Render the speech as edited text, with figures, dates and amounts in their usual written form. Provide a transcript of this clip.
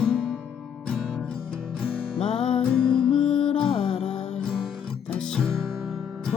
마음을 알아요. 다시.